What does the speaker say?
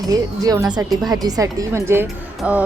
आहे जेवणासाठी, भाजीसाठी म्हणजे.